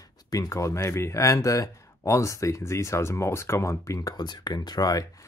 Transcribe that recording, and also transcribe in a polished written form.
Pin code maybe. And honestly, these are the most common pin codes you can try.